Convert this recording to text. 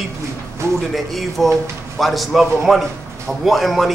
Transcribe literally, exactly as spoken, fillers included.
Deeply rooted in evil by this love of money. I'm wanting money.